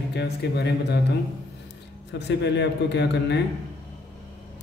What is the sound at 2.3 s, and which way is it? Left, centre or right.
Speech, left.